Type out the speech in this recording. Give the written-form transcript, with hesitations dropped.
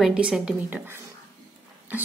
20 centimeter.